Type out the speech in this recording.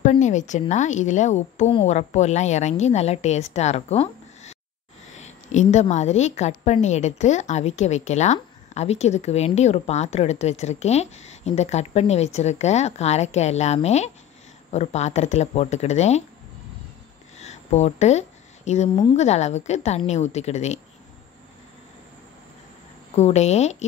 பண்ணி வச்சோன்னா இதில் உப்பும் உரப்பும் எல்லாம் இறங்கி நல்லா டேஸ்ட்டாக இருக்கும். இந்த மாதிரி கட் பண்ணி எடுத்து அவிக்க வைக்கலாம். அவிக்கிறதுக்கு வேண்டி ஒரு பாத்திரம் எடுத்து வச்சுருக்கேன். இந்த கட் பண்ணி வச்சுருக்க காரைக்காய் எல்லாமே ஒரு பாத்திரத்தில் போட்டுக்கிடுதேன். போட்டு இது முங்குத அளவுக்கு தண்ணி ஊற்றிக்கிடுதேன். கூடயே.